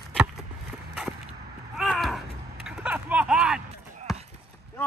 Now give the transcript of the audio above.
Ah! Come on!